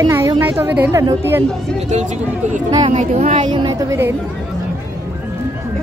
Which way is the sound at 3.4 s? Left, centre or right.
Right.